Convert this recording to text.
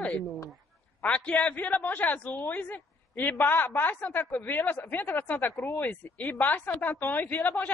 Aqui é Vila Bom Jesus e Bairro Santa Vila Santa Cruz e Bairro Santo Antônio e Vila Bom Jesus.